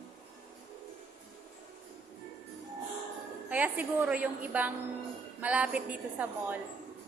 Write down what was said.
Kaya siguro yung ibang malapit dito sa mall,